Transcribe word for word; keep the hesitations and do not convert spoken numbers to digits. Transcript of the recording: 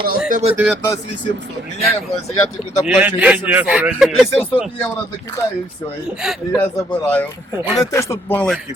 А в тебе дев'ятнадцять тисяч вісімсот. Міняємося, я тобі доплачу Ні, ні, ні, вісімсот. ні. вісімсот євро закидаю і все. І я забираю. Вони теж тут маленькі.